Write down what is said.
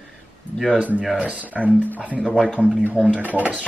Years and years, and I think the White Company home decor is